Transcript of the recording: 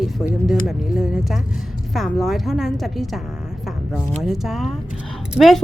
สวยเดิมๆแบบนี้เลยนะจ๊ะ300เท่านั้นจ้ะพี่จ๋า300นะจ๊ะ เวท